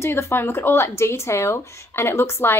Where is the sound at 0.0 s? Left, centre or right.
Left.